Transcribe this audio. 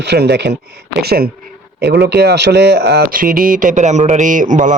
Different দেখেন, দেখছেন? এগুলোকে আসলে 3D টাইপের এমব্রয়ডারি বলা।